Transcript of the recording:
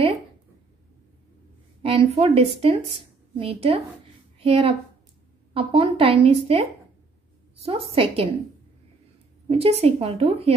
And for distance meter, here up upon time is there, so second, which is equal to, here.